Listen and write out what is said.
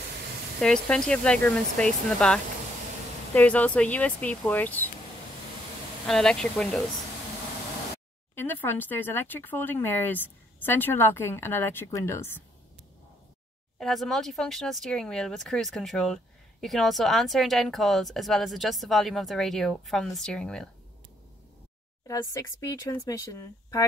There is plenty of legroom and space in the back. There is also a USB port and electric windows. In the front there is electric folding mirrors, central locking and electric windows. It has a multifunctional steering wheel with cruise control. You can also answer and end calls as well as adjust the volume of the radio from the steering wheel. It has 6-speed transmission, power.